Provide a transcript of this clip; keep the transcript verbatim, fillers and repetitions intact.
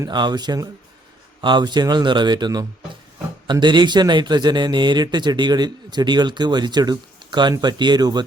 ആവശ്യ ആവശ്യങ്ങൾ നിറവേറ്റുന്നു. അന്തരീക്ഷ നൈട്രജനെ നേരിട്ട് ചെടികളിൽ ചെടികൾക്ക് വലിച്ചെടുക്കാൻ പറ്റിയ രൂപ.